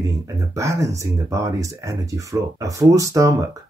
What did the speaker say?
And balancing the body's energy flow. A full stomach